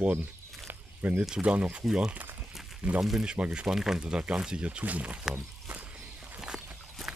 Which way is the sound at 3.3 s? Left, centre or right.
Right.